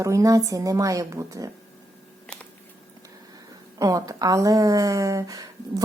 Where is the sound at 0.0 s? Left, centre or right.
Right.